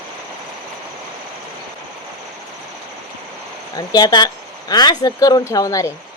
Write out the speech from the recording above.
आणि ते आता असं करून ठेवणार आहे.